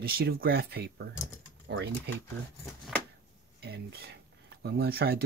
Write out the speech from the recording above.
A sheet of graph paper, or any paper, and what I'm going to try to do